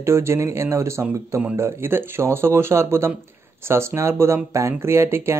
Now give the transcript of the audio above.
ജെനിൽ എന്ന ഒരു സംയുക്തമുണ്ട്. ഇത് ശ്വാസകോശാർബുദം, സസ്നാർബുദം, പാൻക്രിയാറ്റിക്.